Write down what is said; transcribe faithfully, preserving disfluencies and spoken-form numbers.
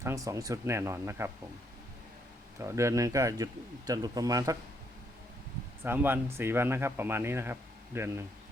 ทั้ง สอง ชุดแน่นอนนะครับผม ต่อเดือนหนึ่งก็หยุดจะหลุดประมาณสัก สาม วัน สี่ วันนะครับ ประมาณนี้นะครับ เดือนหนึ่ง